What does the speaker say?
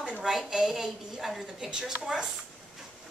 And write AAB under the pictures for us.